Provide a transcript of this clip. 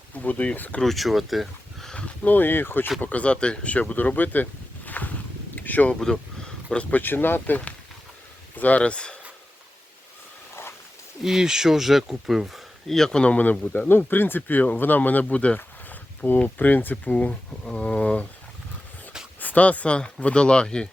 Буду їх скручувати. Ну і хочу показати, що я буду робити, що я буду розпочинати зараз. І що вже купив. І як вона в мене буде. Ну, в принципі, вона в мене буде по принципу Стаса Водолаги.